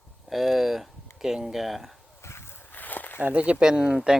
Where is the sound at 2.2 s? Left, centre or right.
Left.